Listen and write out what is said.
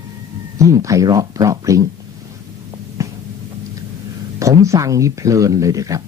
ยิ่งไพเราะเพราะพริ้ง ผมฟังนี้เพลินเลยเด้อครับ